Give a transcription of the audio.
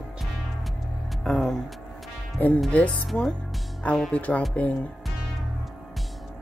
In this one, I will be dropping.